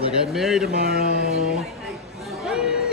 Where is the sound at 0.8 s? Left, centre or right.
Right.